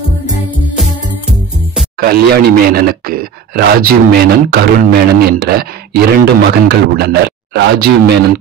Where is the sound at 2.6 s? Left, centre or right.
Right.